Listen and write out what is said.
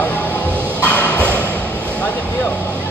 Gracias, tío.